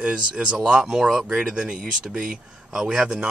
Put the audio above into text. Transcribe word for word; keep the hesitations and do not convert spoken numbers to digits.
Is, is a lot more upgraded than it used to be. Uh, we have the